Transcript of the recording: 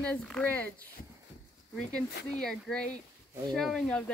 This bridge, we can see a great showing of the